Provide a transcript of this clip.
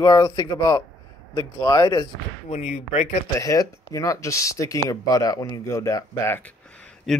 You want to think about the glide as when you break at the hip, you're not just sticking your butt out when you go back. You're